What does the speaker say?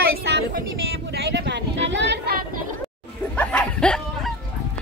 สามคนมีแม่ผู้ใดได้บ้านนี้ เจริญทรัพย์เจริญ